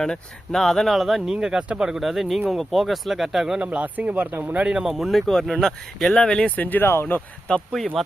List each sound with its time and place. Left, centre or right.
0.0 s speech: centre
0.9 s speech: centre
1.2 s speech: centre
1.9 s speech: centre
3.6 s speech: right
4.8 s speech: centre
5.2 s speech: centre
6.1 s speech: left
6.6 s speech: left
6.8 s speech: left
7.8 s speech: centre